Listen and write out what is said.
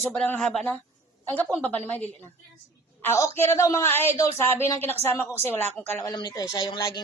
Sobrang haba na. Tanggapon pa ba ni May? Dili na. Ah, okay ra daw mga idol. Sabi ng kinakasama ko kasi wala akong kalam-alam nito eh. Siya yung laging